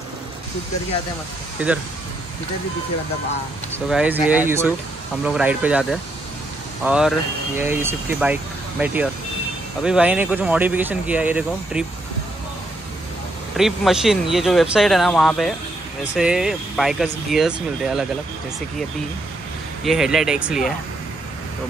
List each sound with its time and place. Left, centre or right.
3.9 s speech: centre
13.6 s speech: centre
19.8 s speech: centre